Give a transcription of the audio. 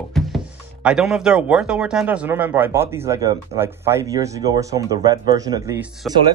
I don't know if they're worth over $10. I don't remember. I bought these like 5 years ago or something, the red version at least. So let's